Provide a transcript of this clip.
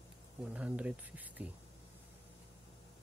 150.